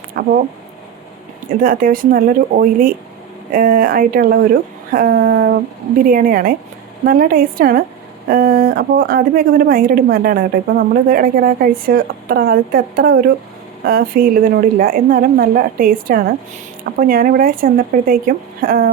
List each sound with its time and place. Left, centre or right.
0.1 s speech: right
1.5 s a woman's voice: right